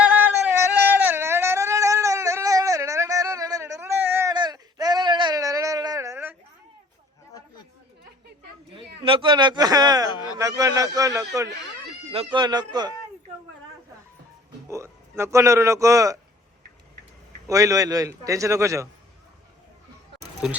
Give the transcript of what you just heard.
नको नको नको नको नको नको नको नको नरू नको. होईल होईल होईल, टेन्शन नको जाऊ. तुलसी.